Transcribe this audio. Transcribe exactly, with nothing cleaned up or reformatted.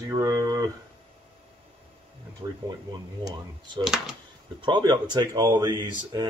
zero and three point one one. So we probably ought to take all these and